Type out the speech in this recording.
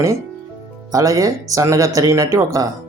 అలాగే సన్నగా తరిగినట్టు ఒక